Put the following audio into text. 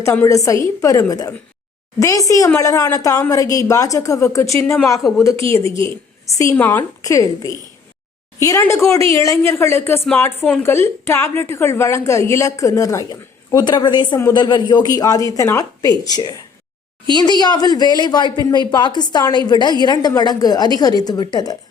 தமிழிசை பெருமிதம். தேசிய மலரான தாமரையை பாஜகவுக்கு சின்னமாக ஒதுக்கியது ஏன்? சீமான் கேள்வி. 2 கோடி இளைஞர்களுக்கு ஸ்மார்ட் போன்கள், டேப்லெட்டுகள் வழங்க இலக்கு நிர்ணயம். உத்தரப்பிரதேச முதல்வர் யோகி ஆதித்யநாத் பேச்சு. இந்தியாவில் வேலைவாய்ப்பின்மை பாகிஸ்தானை விட 2 மடங்கு அதிகரித்துவிட்டது.